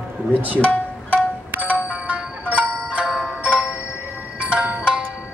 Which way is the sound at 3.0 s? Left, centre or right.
Centre.